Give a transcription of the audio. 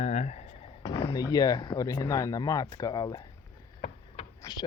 Не є оригінальна матка, але ще.